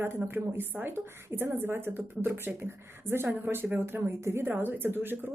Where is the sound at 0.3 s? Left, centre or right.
Right.